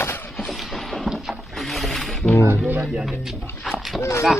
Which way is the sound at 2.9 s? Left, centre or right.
Centre.